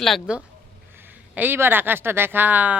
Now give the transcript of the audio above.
লাগতো। এইবার আকাশটা দেখা।